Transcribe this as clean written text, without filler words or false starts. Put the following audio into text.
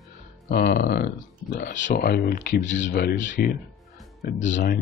So I will keep these values here. Design.